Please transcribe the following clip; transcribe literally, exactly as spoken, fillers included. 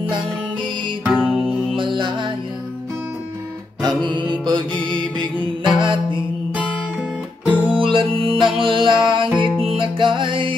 Ng ibong malaya ang pag-ibig natin, tulad ng langit na kay.